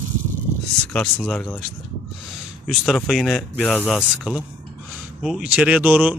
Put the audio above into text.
Sıkarsınız arkadaşlar. Üst tarafa yine biraz daha sıkalım. Bu içeriye doğru.